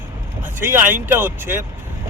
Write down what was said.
আর সেই আইনটা হচ্ছে